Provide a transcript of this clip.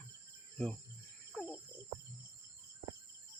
Go.